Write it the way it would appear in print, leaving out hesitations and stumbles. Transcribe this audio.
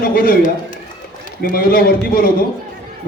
नको देऊया. मी मयूरला वरती बोलवतो.